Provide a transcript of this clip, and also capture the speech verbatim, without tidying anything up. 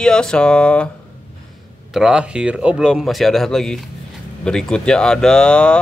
Biasa. Terakhir, oh belum, masih ada satu lagi. Berikutnya ada.